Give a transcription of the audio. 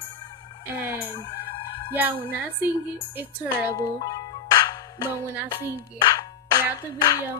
And yeah, when I sing it, it's terrible. But when I sing it without the video,